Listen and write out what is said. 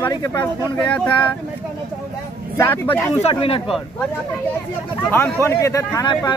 के पास फोन गया था 7:59 पर। हम फोन किए थे थाना पर।